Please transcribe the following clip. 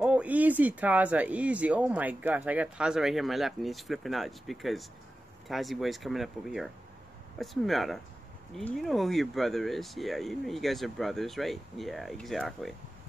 Oh, easy, Taza, easy. Oh my gosh, I got Taza right here in my lap and he's flipping out just because Tazzy Boy is coming up over here. What's the matter? You know who your brother is. Yeah, you know you guys are brothers, right? Yeah, exactly.